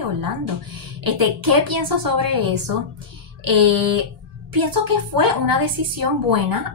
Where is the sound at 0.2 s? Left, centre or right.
Right.